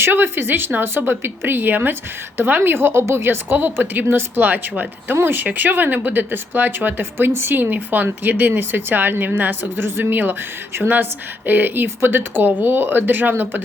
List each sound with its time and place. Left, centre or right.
0.0 s speech: right
3.5 s speech: right